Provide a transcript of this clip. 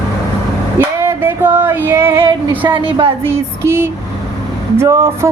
ये देखो, ये है निशानीबाजी इसकी जो।